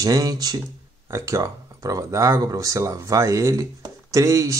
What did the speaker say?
Gente, aqui ó, a prova d'água para você lavar ele. 3